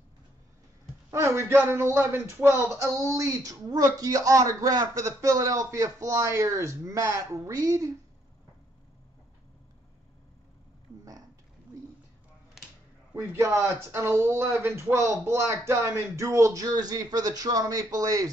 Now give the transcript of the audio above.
All right, we've got an 11-12 Elite Rookie Autograph for the Philadelphia Flyers, Matt Read. Matt Read. We've got an 11-12 Black Diamond dual jersey for the Toronto Maple Leafs,